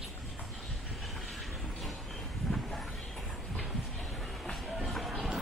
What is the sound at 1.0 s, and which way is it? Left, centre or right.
Train, centre.